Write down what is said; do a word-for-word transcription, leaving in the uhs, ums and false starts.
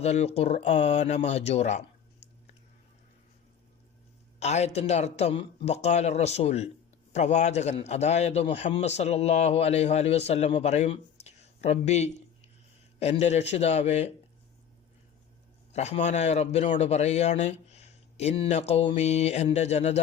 ഖുർആന മഹ്ജൂറ. ആയത്തിന്റെ അർത്ഥം, വഖാല റസൂൽ, പ്രവാചകൻ, അതായത് മുഹമ്മദ് സല്ലല്ലാഹു അലൈഹി അലൈഹി വസല്ലം പറയും, റബ്ബി, എന്റെ രക്ഷിതാവേ, റഹ്മാനായ റബ്ബിനോട് പറയുകയാണ്, ഇന്ന കൗമി, എന്റെ ജനത.